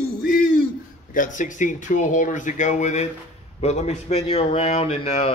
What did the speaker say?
I got 16 tool holders to go with it. But let me spin you around and